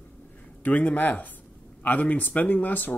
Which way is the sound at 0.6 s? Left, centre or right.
Left.